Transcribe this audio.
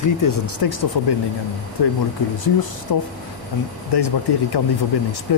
Nitriet is een stikstofverbinding en twee moleculen zuurstof. En deze bacterie kan die verbinding splitsen.